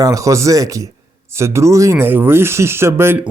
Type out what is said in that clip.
Ранг озекі – це другий найвищий щабель.